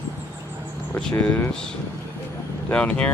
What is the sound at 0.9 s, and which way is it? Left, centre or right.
Speech, left.